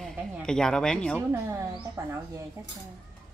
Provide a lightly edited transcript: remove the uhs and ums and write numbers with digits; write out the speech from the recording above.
Cả nhà. Cây dao đó bén nha Út. Xíu nữa chắc bà nội về chắc.